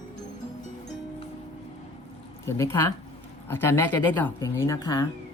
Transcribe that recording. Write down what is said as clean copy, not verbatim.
เห็นไหมคะ อาจารย์แม่จะได้ดอกอย่างนี้นะคะ